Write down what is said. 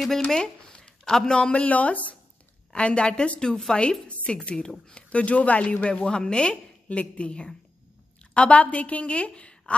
में abnormal loss and that is 2560। तो जो वैल्यू है वो हमने लिख दी है। अब आप देखेंगे।